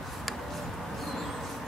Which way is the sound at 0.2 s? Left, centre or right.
Centre.